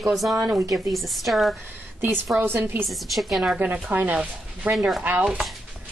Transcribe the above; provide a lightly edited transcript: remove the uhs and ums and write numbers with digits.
Goes on and we give these a stir. These frozen pieces of chicken are going to kind of render out.